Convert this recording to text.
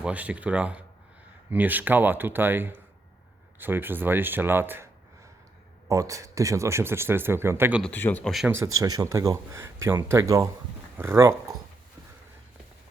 Właśnie, która mieszkała tutaj sobie przez 20 lat od 1845 do 1865 roku.